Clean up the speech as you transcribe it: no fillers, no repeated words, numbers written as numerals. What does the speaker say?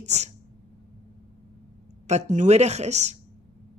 Wat nodig is.